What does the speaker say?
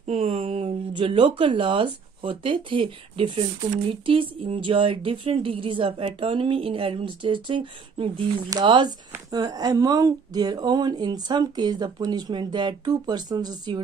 जो local laws होते थे। Different communities enjoy different degrees of autonomy in administering these laws among their own. In some case, the punishment that two persons received.